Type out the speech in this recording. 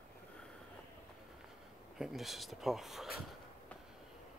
I think this is the path.